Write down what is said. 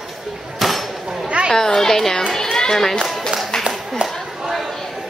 Oh, they know. Never mind.